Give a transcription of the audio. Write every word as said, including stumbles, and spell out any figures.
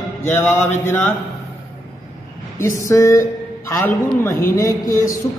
जय बाबा वैद्यनाथ। इस फाल्गुन महीने के शुक्ल।